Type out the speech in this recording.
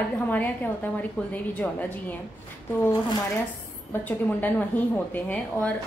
हमारे यहाँ क्या होता है, हमारी कुलदेवी ज्वाला जी हैं, तो हमारे यहाँ बच्चों के मुंडन वहीं होते हैं। और